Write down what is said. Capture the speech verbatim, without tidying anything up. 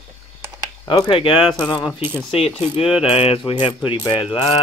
Okay guys, I don't know if you can see it too good as we have pretty bad light.